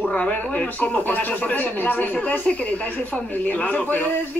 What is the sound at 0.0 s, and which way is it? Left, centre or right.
Speech, left.